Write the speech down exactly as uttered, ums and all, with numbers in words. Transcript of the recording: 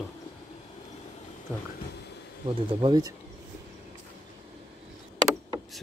Так, воды добавить.